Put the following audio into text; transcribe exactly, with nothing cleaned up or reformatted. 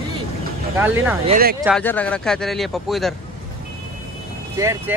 निकाल ली ना, ये देख चार्जर रख रखा है तेरे लिए पप्पू इधर। Chair chair.